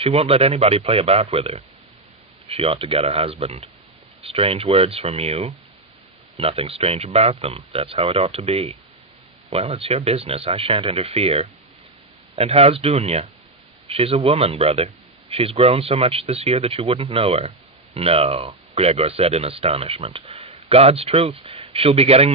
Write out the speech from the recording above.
She won't let anybody play about with her. She ought to get a husband. Strange words from you. Nothing strange about them. That's how it ought to be. Well, it's your business. I shan't interfere. And how's Dunya? She's a woman, brother. She's grown so much this year that you wouldn't know her. No, Gregor said in astonishment. God's truth. She'll be getting